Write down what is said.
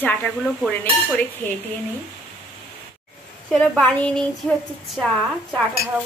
চাটাগুলো করে নেই, করে খেয়ে টেয়ে নেই। চলো বানিয়ে নিয়েছি হচ্ছে চা। চাটা।